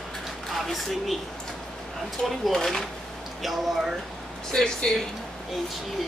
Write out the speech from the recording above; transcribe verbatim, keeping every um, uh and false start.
Obviously me. I'm twenty-one. Y'all are sixteen. And she